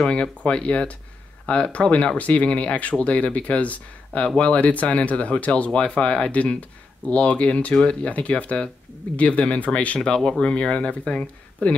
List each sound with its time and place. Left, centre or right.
0.0 s speech: centre
9.9 s speech: centre